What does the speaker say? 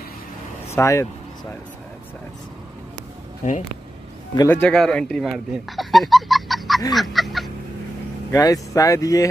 शायद शायद शायद शायद है गलत जगह एंट्री मार दी। गाइस शायद ये।